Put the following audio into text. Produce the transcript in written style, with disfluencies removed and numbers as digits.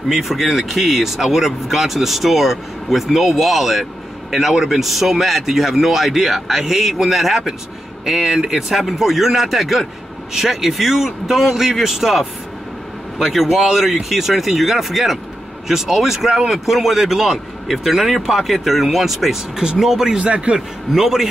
Me forgetting the keys, I would have gone to the store with no wallet, and I would have been so mad that you have no idea. I hate when that happens, and it's happened before. You're not that good. Check, if you don't leave your stuff, like your wallet or your keys or anything, you're gonna forget them. Just always grab them and put them where they belong. If they're not in your pocket, they're in one space, because nobody's that good. Nobody.